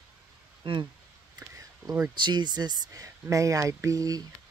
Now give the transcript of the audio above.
Lord Jesus, may I be.